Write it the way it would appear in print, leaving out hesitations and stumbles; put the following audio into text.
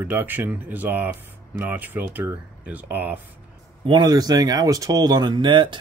Reduction is off, notch filter is off. One other thing, I was told on a net